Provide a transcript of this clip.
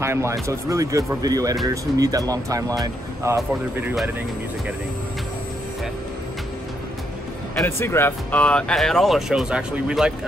Timeline, so it's really good for video editors who need that long timeline for their video editing and music editing. Okay. And at SIGGRAPH, at all our shows actually, we like